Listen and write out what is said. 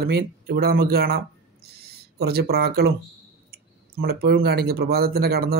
ഇവിടെ നമുക്ക് കാണാം കുറച്ച് പ്രാക്കളും നമ്മളെപ്പോഴും കാണിക്കും പ്രഭാതത്തിന്റെ കടന്നു.